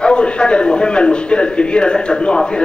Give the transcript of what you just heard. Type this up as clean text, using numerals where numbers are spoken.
أول حاجة المهمة، المشكلة الكبيرة اللي إحنا بنقع فيها.